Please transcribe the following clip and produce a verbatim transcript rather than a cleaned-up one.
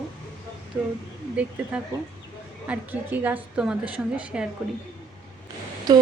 তো দেখতে থাকো আর কি কি গাছ তোমাদের সঙ্গে শেয়ার করি। তো।